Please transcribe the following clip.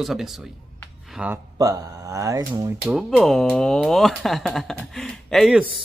Deus abençoe. Rapaz, muito bom. É isso.